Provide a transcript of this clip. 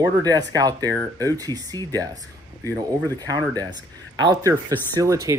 Order desk out there, OTC desk, you know, over the counter desk out there facilitating.